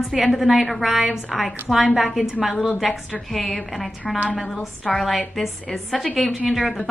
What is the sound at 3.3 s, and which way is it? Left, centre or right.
A woman's voice, centre.